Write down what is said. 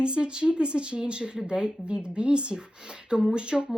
Тисячі тисячі інших людей від бісів, тому що.